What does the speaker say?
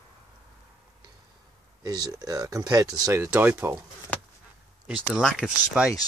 Is compared to, say, the dipole, is the lack of space.